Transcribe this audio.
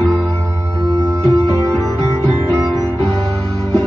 (no speech)